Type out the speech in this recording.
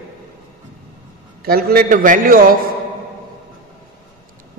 Calculate the value of.